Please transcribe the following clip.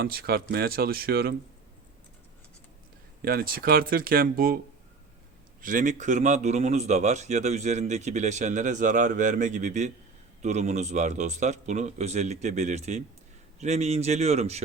Çıkartmaya çalışıyorum. Yani çıkartırken bu RAM'i kırma durumunuz da var ya da üzerindeki bileşenlere zarar verme gibi bir durumunuz var dostlar. Bunu özellikle belirteyim. RAM'i inceliyorum.